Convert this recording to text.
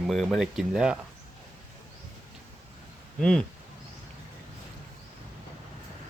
มือไม่ได้กินแล้ว